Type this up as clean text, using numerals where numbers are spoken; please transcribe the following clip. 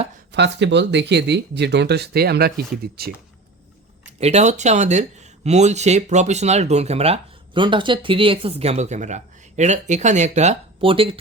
First of all দেখিয়ে দিই যে ড্রোনটার সাথে আমরা কী কী দিচ্ছি। এটা হচ্ছে আমাদের মূল সেই professional drone camera. ড্রোনটা হচ্ছে 3 axis gimbal camera. এটা এখানে একটা প্রোটেক্ট।